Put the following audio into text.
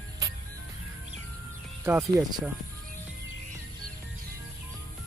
काफ़ी अच्छा।